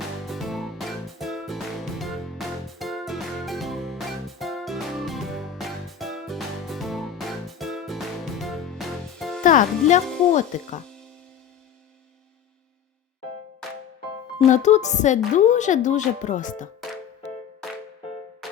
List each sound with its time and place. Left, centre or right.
0.3 s music: centre
9.4 s speech: left
14.3 s speech: left